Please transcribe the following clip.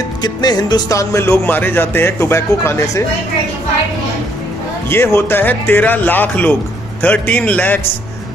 कितने हिंदुस्तान में लोग मारे जाते हैं टोबैको खाने से? ये होता है 13 लाख लोग, 13 लैक्स।